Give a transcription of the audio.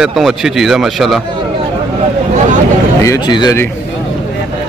लेता हूँ, अच्छी चीज़ है माशाल्लाह, ये चीज़ है जी।